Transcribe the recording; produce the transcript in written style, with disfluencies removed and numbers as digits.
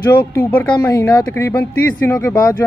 जो अक्टूबर का महीना है तकरीबन 30 दिनों के बाद जो।